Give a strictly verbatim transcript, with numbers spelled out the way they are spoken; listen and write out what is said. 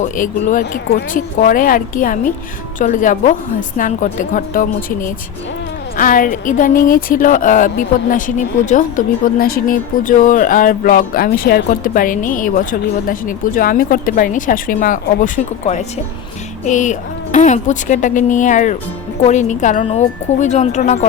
এগুলো আর কি করছি, করে আর কি আমি চলে যাব স্নান করতে। ঘরটাও মুছে নিয়েছি। আর ইদানিংই ছিল বিপদনাশিনী পুজো, তো বিপদনাশিনী পুজোর আর ব্লগ আমি শেয়ার করতে পারিনি। এবছর বিপদনাশিনী পুজো আমি করতে পারিনি, শাশুড়ি মা অবশ্যই করেছে। এই পুচকেটাকে নিয়ে আর করিনি, কারণ ও খুবই যন্ত্রণা করে।